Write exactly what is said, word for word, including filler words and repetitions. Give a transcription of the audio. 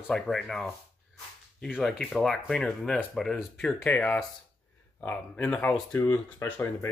Looks like right now. Usually I keep it a lot cleaner than this, but it is pure chaos um, in the house too, especially in the basement.